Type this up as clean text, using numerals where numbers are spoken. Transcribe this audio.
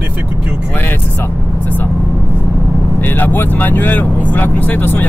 L'effet coup de pied au cul. Ouais, c'est ça, c'est ça. Et la boîte manuelle, on vous la conseille. De toute façon, il y